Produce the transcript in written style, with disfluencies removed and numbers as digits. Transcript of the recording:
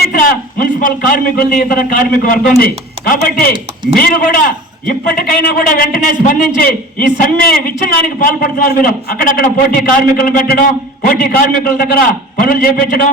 Municipal కార్మికులది, ఇతర కార్మిక వర్గంది. కాబట్టి మీరు కూడా ఇప్పటికైనా కూడా వెంటనే స్పందించి ఈ సమ్మె విచ్ఛిన్నానికి పాల్పడుతున్నారు. మీరు అక్కడక్కడ పోటీ కార్మికులను పెట్టడం, పోటీ కార్మికుల దగ్గర పనులు చేపించడం.